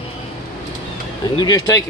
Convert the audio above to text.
And you just take